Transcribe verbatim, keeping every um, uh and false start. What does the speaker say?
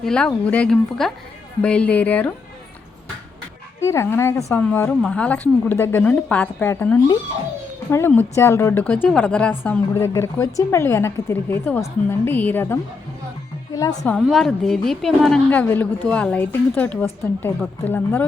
ఇలా ఊరేగింపుగా బయలుదేరారు. ఈ రంగనాయక స్వామివారు మహాలక్ష్మి గుడి దగ్గర నుండి పాతపేట నుండి మళ్ళీ ముత్యాల రోడ్డుకు వచ్చి వరదరాజ స్వామి గుడి దగ్గరకు వచ్చి మళ్ళీ వెనక్కి తిరిగి అయితే వస్తుందండి ఈ రథం. ఇలా స్వామివారు దేదీప్యమానంగా వెలుగుతూ ఆ లైటింగ్ తోటి వస్తుంటే భక్తులందరూ.